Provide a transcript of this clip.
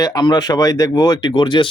আমরা সবাই দেখব একটি গর্জিয়াস।